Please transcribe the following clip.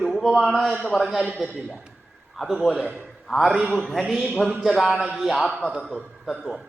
രൂപമാണ് എന്ന് പറഞ്ഞാലും തെറ്റില്ല. അതുപോലെ അറിവ് ഘനീഭവിച്ചതാണ് ഈ ആത്മതത്വം.